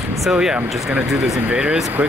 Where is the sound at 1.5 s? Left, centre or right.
Right.